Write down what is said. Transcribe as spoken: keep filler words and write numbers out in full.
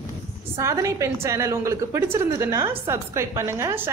சாதனை பெண் சேனல் உங்களுக்கு பிடிச்சிருந்ததுன்னா சப்ஸ்கிரைப் பண்ணுங்க.